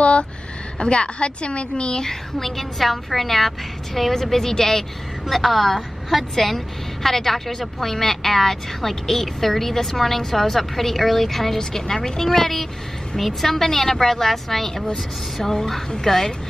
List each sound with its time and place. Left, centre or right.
0.0 s a sound: left
0.7 s a woman's voice: left
2.0 s a woman's voice: centre
5.2 s a woman's voice: centre